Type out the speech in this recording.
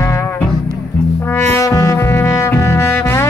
(no speech)